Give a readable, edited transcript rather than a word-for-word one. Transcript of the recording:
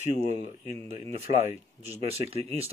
Fuel in the fly. Just basically.